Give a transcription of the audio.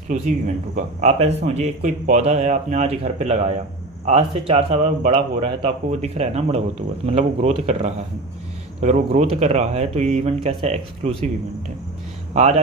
Exclusive event होगा। आप ऐसे समझिए, कोई पौधा है, आपने आज घर पे लगाया, आज से 4 साल बाद बड़ा हो रहा है, तो आपको वो दिख रहा है ना बड़ा होते हुए, तो मतलब वो ग्रोथ कर रहा है। तो अगर वो ग्रोथ कर रहा है तो ये इवेंट कैसा है? एक्सक्लूसिव इवेंट है। आज।